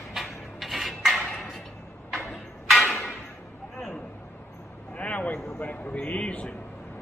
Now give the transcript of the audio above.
Now we can go back to the easy.